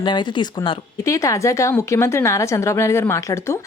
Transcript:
నిర్ణయం అయితే తీసుకున్నారు. అయితే తాజాగా ముఖ్యమంత్రి నారా చంద్రబాబు నాయుడు గారు మాట్లాడుతూ,